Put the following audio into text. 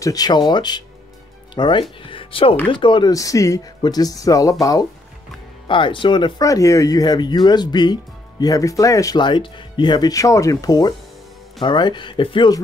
to charge. All right, so let's go ahead and see what this is all about. All right, so in the front here, you have a USB, you have a flashlight, you have a charging port. All right, it feels